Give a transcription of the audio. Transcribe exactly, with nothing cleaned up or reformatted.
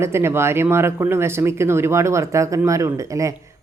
തന്നെ ഭാര്യമാരെ കൊണ്ട് വിഷമിക്കുന്ന ഒരുപാട് ഭർത്താക്കന്മാരുണ്ട് അല്ലേ?